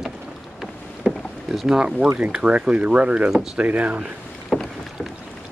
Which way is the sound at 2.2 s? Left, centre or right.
Centre.